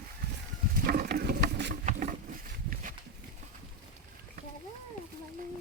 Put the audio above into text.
Sarap.